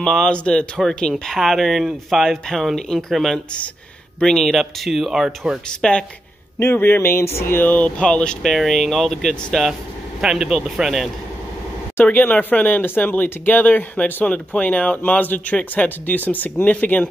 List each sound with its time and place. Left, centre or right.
0.0 s speech: centre
0.7 s speech: centre
5.7 s speech: centre
6.6 s speech: left
7.6 s speech: left
8.1 s speech: centre
8.4 s speech: centre
10.2 s speech: centre
12.0 s speech: left
14.2 s speech: left